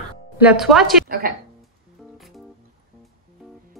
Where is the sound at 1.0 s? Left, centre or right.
Right.